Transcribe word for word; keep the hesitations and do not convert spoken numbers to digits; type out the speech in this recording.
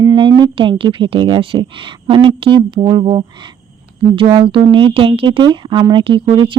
লাইনের ট্যাঙ্কি ফেটে গেছে। মানে কি বলবো, জল তো নেই ট্যাঙ্কিতে। আমরা কি করেছি?